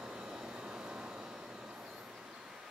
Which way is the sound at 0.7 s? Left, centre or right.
Right.